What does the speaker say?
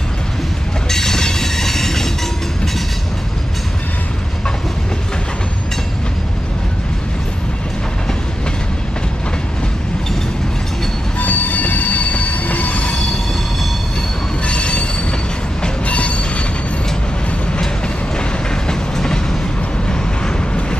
(no speech)